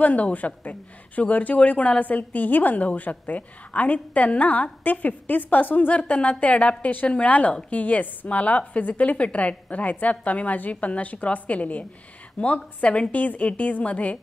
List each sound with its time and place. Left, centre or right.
0.0 s a woman's voice: left